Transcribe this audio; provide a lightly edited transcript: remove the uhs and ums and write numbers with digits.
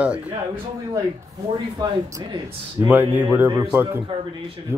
Yeah, it was only like 45 minutes. You might need whatever fucking carbonation. You